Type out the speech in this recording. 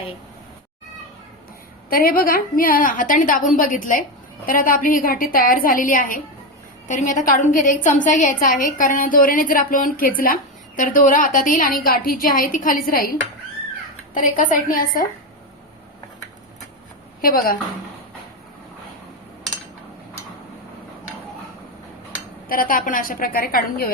आहे. तर हे बघा, मी हाताने दाबून बघितलंय. तर आता आपली ही घाटी तयार झालेली आहे. तर मी आता काढून घेते. एक चमचा घ्यायचा आहे, कारण दोऱ्याने जर आपण खेचला तर दोरा हातात येईल आणि गाठी जी आहे ती खालीच राहील. तर एका साईडने असं हे बघा. तर आता आपण अशा प्रकारे काढून घेऊया.